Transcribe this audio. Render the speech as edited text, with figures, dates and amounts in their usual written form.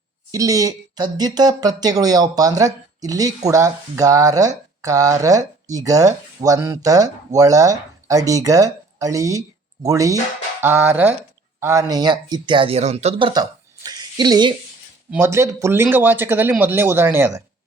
ಇಲ್ಲಿ ತದ್ದಿತ ಪ್ರತ್ಯಯಗಳು ಯಾವಪ್ಪ ಅಂದ್ರೆ ಇಲ್ಲಿ ಕೂಡ ಗಾರ, ಕಾರ, ಇಗ, ವಂತ, ಒಳ, ಅಡಿಗ, ಅಳಿ, ಗುಳಿ, ಆರ, ಆನೆಯ ಇತ್ಯಾದಿ ಅನ್ನುವಂಥದ್ದು ಬರ್ತಾವೆ. ಇಲ್ಲಿ ಮೊದಲೇದು ಪುಲ್ಲಿಂಗ ವಾಚಕದಲ್ಲಿ ಮೊದಲನೇ ಉದಾಹರಣೆ ಅದ.